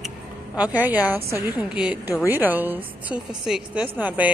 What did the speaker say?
Okay, y'all, so you can get Doritos 2 for $6. That's not bad.